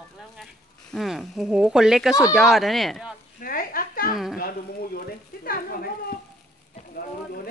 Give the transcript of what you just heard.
โอ้โห คนเล็กก็สุดยอดนะเนี่ย ไหนอาจารย์ ดูมูโยนดิ พี่ตามหนู โยน.